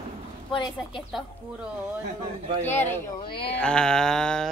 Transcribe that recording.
Por eso es que está oscuro hoy. Quiere llover. Ah.